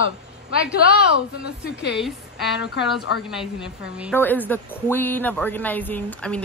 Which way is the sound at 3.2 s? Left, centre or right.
Centre.